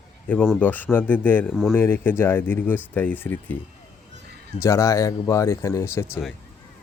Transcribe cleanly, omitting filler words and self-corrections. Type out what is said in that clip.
এবং দর্শনার্থীদের মনে রেখে যায় দীর্ঘস্থায়ী স্মৃতি, যারা একবার এখানে এসেছে।